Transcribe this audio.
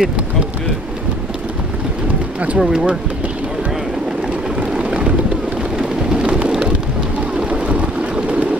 Oh, good. That's where we were. All right.